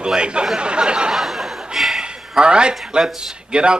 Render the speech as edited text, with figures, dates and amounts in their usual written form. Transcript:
Leg. All right, let's get out.